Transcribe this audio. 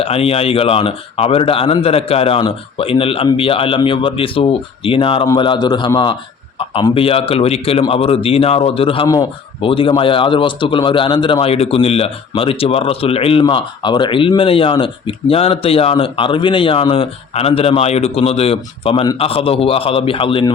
അനുയായികളാണ്, അവരുടെ അനന്തരക്കാരാണ്. ഇന്നൽ അംബിയ അലം യുവർരിസു ദീനാറം വലാ ദിർഹമ. അമ്പിയാക്കൾ ഒരിക്കലും അവർ ദീനാറോ ദിർഹമോ ഭൗതികമായ യാതൊരു വസ്തുക്കളും അവർ അനന്തരമായി എടുക്കുന്നില്ല. മറിച്ച് വർറസുൽ ഇൽമ, അവർ ഇൽമിനെയാണ്, വിജ്ഞാനത്തെയാണ്, അറിവിനെയാണ് അനന്തരമായി എടുക്കുന്നത്. ഫമൻ അഖദഹു അഖദ ബിഹള്ളിൻ.